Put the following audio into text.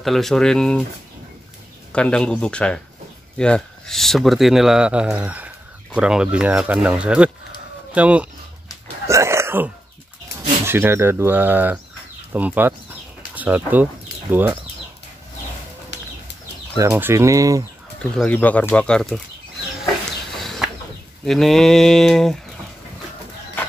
Telusurin kandang gubuk saya. Ya, seperti inilah kurang lebihnya kandang saya. Nyamuk. Di sini ada dua tempat, satu, dua. Yang sini tuh lagi bakar-bakar tuh. Ini.